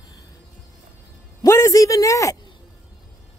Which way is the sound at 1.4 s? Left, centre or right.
Left.